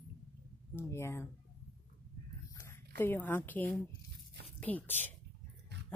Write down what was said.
Ayan. Ito yung aking peach.